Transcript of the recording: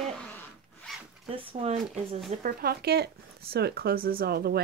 This one is a zipper pocket, so it closes all the way.